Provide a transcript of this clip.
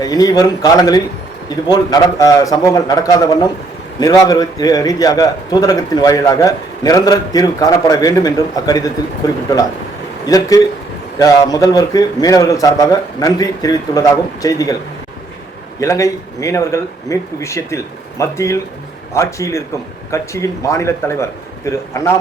இனி வரும் காலங்களில் இதுபோல் சம்பவங்கள் நடக்காத வண்ணம் நிர்வாக ரீதியாக தூதரகத்தின் வாயிலாக நிரந்தர தீர்வு காணப்பட வேண்டும் என்றும் அக்கடிதத்தில் குறிப்பிட்டுள்ளார். இதற்கு முதல்வருக்கு மீனவர்கள் சார்பாக நன்றி தெரிவித்துள்ளதாகவும் செய்திகள். இலங்கை மீனவர்கள் மீட்பு விஷயத்தில் மத்தியில் ஆட்சியில் இருக்கும் கட்சியின் மாநில தலைவர் திரு.